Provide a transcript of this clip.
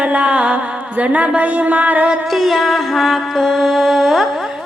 जनाबाई मारतिया हाक.